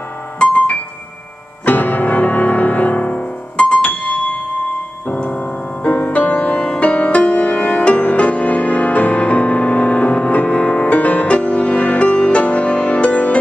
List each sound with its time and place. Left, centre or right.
0.4 s music: left
1.7 s music: left